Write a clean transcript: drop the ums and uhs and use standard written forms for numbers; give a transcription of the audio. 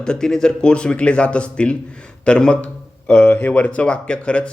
पद्धतीने जर कोर्स विकले जात असतील तर मग हे वरचं वाक्य खरंच.